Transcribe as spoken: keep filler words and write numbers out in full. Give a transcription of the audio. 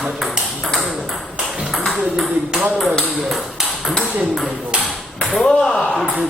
맞죠? 이제 이제 이제 도와줘가 있는 게, 이웃에 있는 게 아니고. 좋아. 저,